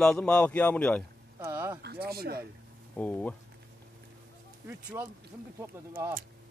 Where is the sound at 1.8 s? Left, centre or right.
Right.